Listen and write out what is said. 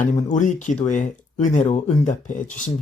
하나님은 우리 기도에 은혜로 응답해 주십니다.